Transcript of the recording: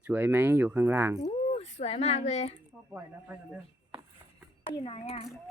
สวยไหมอยู่ข้างล่าง สวยมากเลย อยู่ไหนอ่ะ?